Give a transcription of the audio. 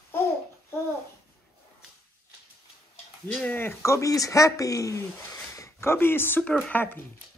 Yeah, Kobe is happy. Kobe is super happy.